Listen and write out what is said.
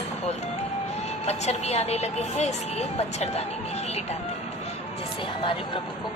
खोल दूंगी। मच्छर भी आने लगे हैं, इसलिए मच्छरदानी में ही लिटाते हैं, जिससे हमारे प्रभु को।